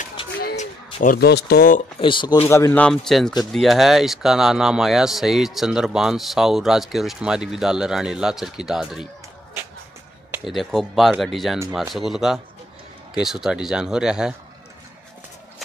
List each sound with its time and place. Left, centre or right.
0.4 s a sound: left
1.0 s speech: left
2.0 s speech: left; by 9.1 s centre
10.3 s speech: centre